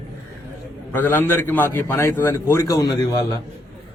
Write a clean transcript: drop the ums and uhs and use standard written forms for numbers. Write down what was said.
ప్రజలందరికీ మాకు ఈ పని అవుతుందని కోరిక ఉన్నది. వాళ్ళ.